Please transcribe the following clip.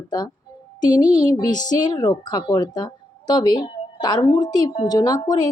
তিনি বিশ্বের রক্ষাকর্তা। তবে তার মূর্তি পুজো না করে।